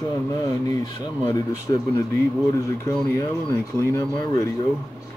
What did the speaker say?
Now I need somebody to step in the deep waters of Coney Island and clean up my radio.